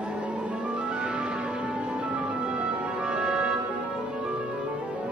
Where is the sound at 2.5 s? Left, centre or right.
Right.